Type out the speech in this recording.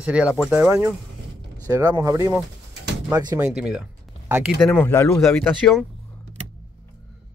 Sería la puerta de baño. Cerramos, abrimos, máxima intimidad. Aquí tenemos la luz de habitación.